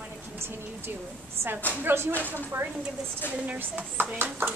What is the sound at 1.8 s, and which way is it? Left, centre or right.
Speech, right.